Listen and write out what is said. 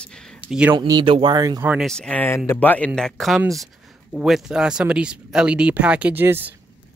You don't need the wiring harness and the button that comes with some of these LED packages.